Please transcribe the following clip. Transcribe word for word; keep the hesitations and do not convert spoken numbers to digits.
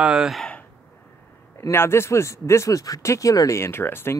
Uh, now this was this was particularly interesting.